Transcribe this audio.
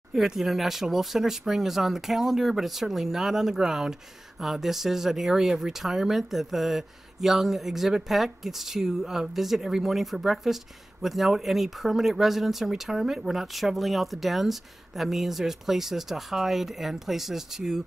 Here at the International Wolf Center, spring is on the calendar, but it's certainly not on the ground. This is an area of retirement that the young exhibit pack gets to visit every morning for breakfast without any permanent residents in retirement. We're not shoveling out the dens. That means there's places to hide and places to